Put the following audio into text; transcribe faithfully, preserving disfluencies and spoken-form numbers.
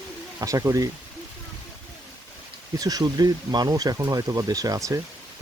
আশা করি কিছু সুদৃঢ় মানুষ এখন হয়তো বা দেশে আছে।